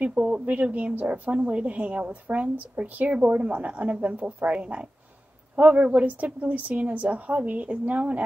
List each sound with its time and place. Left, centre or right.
0.0 s a woman's voice: right